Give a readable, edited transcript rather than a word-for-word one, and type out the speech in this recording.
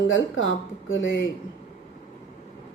காப்புக்களே.